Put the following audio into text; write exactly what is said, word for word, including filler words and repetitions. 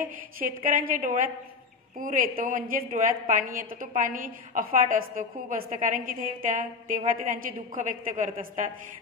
शेतकऱ्यांच्या डोळ्यात पूर येतो, म्हणजेच डोळ्यात पाणी येतं. तो पाणी अफाट असतं, खूप असतं, कारण की ते त्या तेव्हा ते त्यांचे दुःख व्यक्त करत असतात.